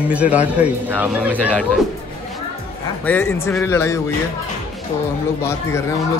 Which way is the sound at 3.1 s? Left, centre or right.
Centre.